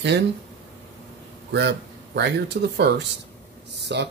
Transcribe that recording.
In, grab right here to the first, suck.